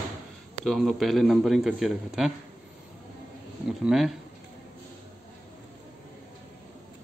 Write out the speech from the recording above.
जो हम लोग पहले नंबरिंग करके रखा था उसमें।